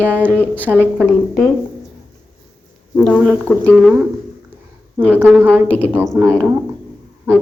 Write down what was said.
Select பண்ணிவிட்டு download கொடுத்தீங்கன்னா உங்களுக்கான hall ticket open ஆயிரும்.